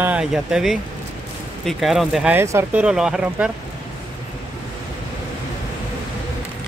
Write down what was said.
Ah, ya te vi. Picaron, deja eso, Arturo, lo vas a romper.